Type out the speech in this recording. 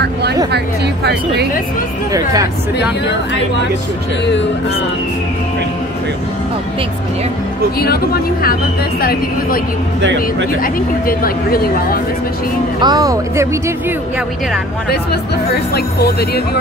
Part 1, part 2, part 3. This was the first Here, Kat, sit down here. video I watched you. Oh, thanks, my dear. You know the one you have of this that I think it was like you. There you go, right there. I think you did like really well on this machine. Oh, we did do, yeah, we did on one of them. This was the first like full video of yours.